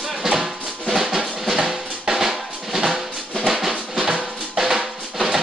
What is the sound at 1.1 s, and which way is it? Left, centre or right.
Drum, centre.